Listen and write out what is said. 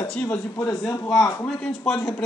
De, por exemplo, como é que a gente pode representar